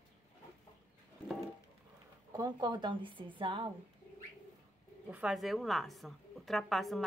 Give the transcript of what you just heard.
Com o cordão de sisal, vou fazer o laço. Ultrapasso.